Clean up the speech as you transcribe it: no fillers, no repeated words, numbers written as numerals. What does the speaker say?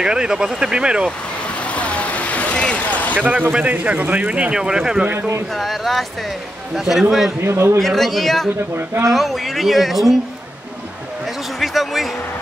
Ricardito, pasaste primero. Sí. ¿Qué tal la competencia contra Juninho, por ejemplo? Que estuvo... La verdad, la serie fue bien reñida. No, Juninho es un surfista muy,